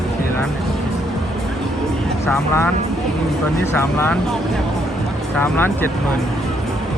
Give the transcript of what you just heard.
4 ล้าน 3 ล้านตอนนี้3 ล้าน3,070,000